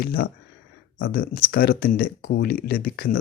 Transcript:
അത് നിസ്കാരത്തിന്റെ കൂലി ലഭിക്കുന്നത്.